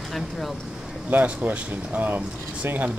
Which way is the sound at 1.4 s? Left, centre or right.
Right.